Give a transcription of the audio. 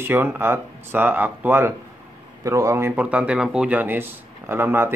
At sa actual. Pero ang importante lang po dyan is alam natin.